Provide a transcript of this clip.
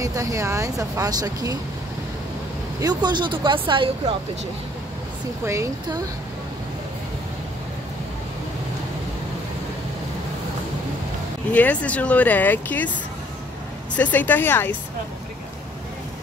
R$ 50 a faixa aqui. E o conjunto com a saia e o cropped? 50. E esses de lurex, R$ 60.